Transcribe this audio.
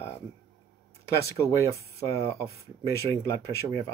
Classical way of measuring blood pressure. We have